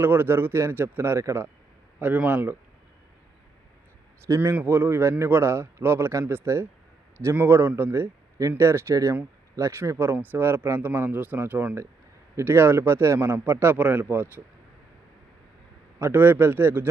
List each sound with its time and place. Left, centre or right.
0.0 s speech: right
4.5 s speech: right
8.4 s speech: right
16.0 s speech: right